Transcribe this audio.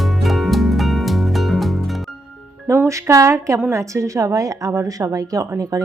নমস্কার, কেমন আছেন সবাই? আবারও সবাইকে অনেক অনেক।